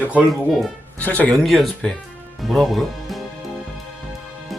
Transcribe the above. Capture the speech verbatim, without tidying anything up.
거울 보고 살짝 연기 연습해. 뭐라고요?